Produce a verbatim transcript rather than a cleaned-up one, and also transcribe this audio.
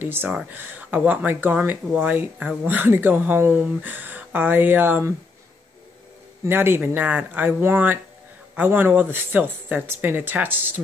Are. I want my garment white. I want to go home. I, um, not even that. I want, I want all the filth that's been attached to